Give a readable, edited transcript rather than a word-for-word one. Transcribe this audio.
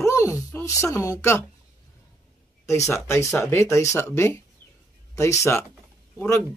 Ron. Unsa naman ka? Taysa, taysa be, taysa be. Taysa. Murag.